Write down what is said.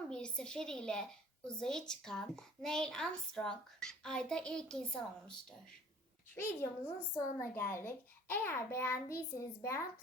Bir seferiyle uzaya çıkan Neil Armstrong ayda ilk insan olmuştur. Videomuzun sonuna geldik. Eğer beğendiyseniz beğen.